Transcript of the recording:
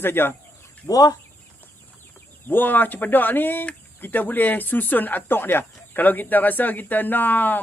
Saja. Buah cempedak ni kita boleh susun atok dia. Kalau kita rasa kita nak.